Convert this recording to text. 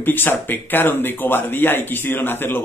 Pixar pecaron de cobardía y quisieron hacerlo.